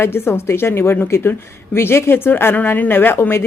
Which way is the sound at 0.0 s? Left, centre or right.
Left.